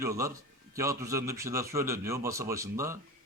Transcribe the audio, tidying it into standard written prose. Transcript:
Kağıt üzerinde bir şeyler söyleniyor masa başında.